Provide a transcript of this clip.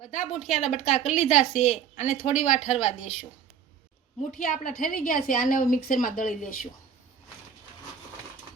બધા મુઠિયાના બટકા કરી લીધા છે અને થોડી વાર ઠરવા દેશું. મુઠિયા આપણા ઠરી ગયા છે, આને હવે મિક્સરમાં દળી લેશું.